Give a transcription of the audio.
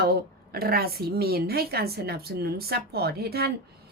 ราศีมีนให้การสนับสนุน support ให้ท่าน